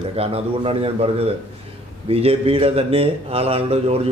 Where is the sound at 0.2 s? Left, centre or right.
Right.